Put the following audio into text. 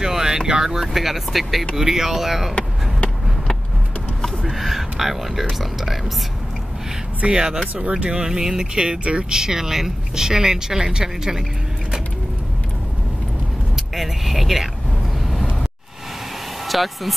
Doing yard work, they got to stick their booty all out. I wonder sometimes. So yeah, that's what we're doing. Me and the kids are chilling, chilling, chilling, chilling, chilling. And hanging out. Jackson's